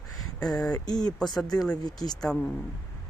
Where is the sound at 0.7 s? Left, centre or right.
Left.